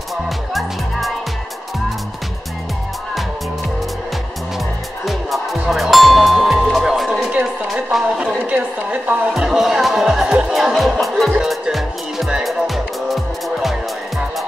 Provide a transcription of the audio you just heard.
ก็เสียดายนะแต่ว่ามีแฟนแล้วอ่ะ พุ่งครับพุ่งเข้าไปอ่อยเข้าไปอ่อย สังเกตสายตาสังเกตสายตา เจอทั้งทีใช่ไหมก็ต้องแบบพุ่งเข้าไปอ่อยหน่อย